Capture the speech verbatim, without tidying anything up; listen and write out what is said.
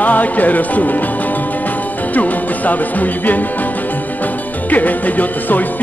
Quieres tú, tú sabes muy bien que yo te soy fiel.